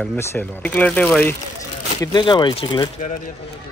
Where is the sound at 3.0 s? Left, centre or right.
Left.